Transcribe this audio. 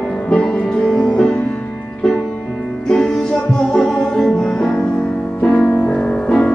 모두 잊어버린 날.